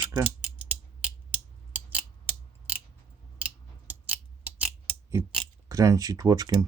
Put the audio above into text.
I kręci tłoczkiem.